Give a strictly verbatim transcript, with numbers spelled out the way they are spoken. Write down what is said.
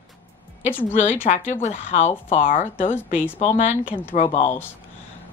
It's really attractive with how far those baseball men can throw balls.